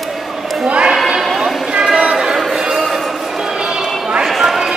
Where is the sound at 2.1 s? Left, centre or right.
Centre.